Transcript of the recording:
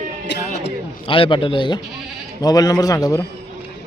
आळे पाटील आहे का? Mobile number सांगा बरं.